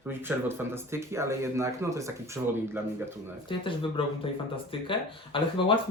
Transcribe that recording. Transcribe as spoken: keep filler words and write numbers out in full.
Zrobić przerwę od fantastyki, ale jednak no to jest taki przewodnik dla mnie gatunek. To ja też wybrałbym tutaj fantastykę, ale chyba łatwiej.